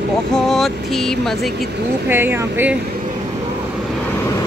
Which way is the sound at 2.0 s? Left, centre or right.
Right.